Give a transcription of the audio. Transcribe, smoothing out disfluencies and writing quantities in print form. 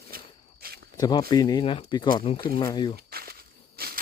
เฉพาะปีนี้นะ ปีก่อนนู้นขึ้นมาอยู่